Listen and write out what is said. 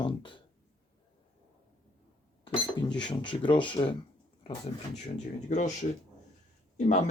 To jest 53 grosze, razem 59 groszy. I mamy.